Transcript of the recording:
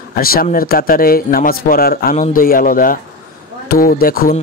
আর সামনের কাতারে নামাজ পড়ার আনন্দই আলাদা। তো দেখুন।